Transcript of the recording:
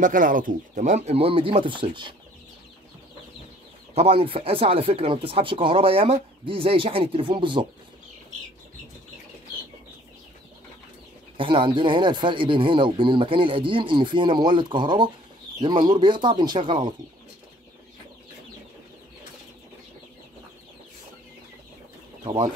المكنه على طول. تمام. المهم دي ما تفصلش. طبعا الفقاسه على فكرة ما بتسحبش كهرباء ياما، دي زي شاحن التليفون بالظبط. إحنا عندنا هنا الفرق بين هنا وبين المكان القديم ان في هنا مولد كهرباء، لما النور بيقطع بنشغل على طول. طبعا.